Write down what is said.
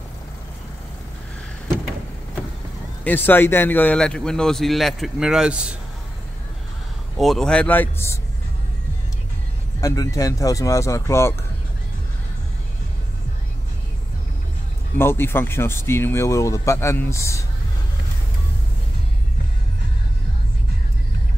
Inside then you got the electric windows, the electric mirrors, auto headlights, 110,000 miles on the clock, multifunctional steering wheel with all the buttons.